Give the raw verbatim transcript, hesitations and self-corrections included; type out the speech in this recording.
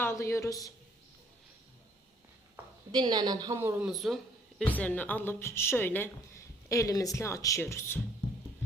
Alıyoruz. Dinlenen hamurumuzu üzerine alıp şöyle elimizle açıyoruz.